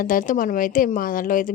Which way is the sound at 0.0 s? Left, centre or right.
Left.